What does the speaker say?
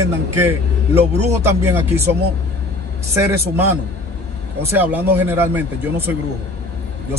Que los brujos también aquí somos seres humanos. O sea, hablando generalmente, yo no soy brujo. Yo